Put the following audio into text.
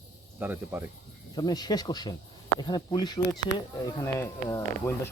দাঁড়াতে পারে। সব শেষ কোশ্চেন, এখানে পুলিশ রয়েছে, এখানে গোয়েন্দা।